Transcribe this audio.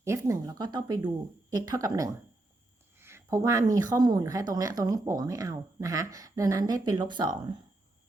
F 1เราก็ต้องไปดู x เท่ากับ 1 เพราะว่ามีข้อมูลอยู่แค่ตรงนี้ ตรงนี้โป่งไม่เอานะคะ ดังนั้นได้เป็นลบ2